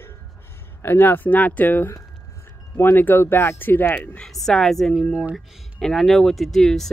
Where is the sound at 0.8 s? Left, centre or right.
Left.